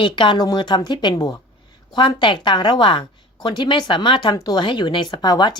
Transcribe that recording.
การลงมือทำที่เป็นบวก ความแตกต่างระหว่างคนที่ไม่สามารถทำตัวให้อยู่ในสภาวะ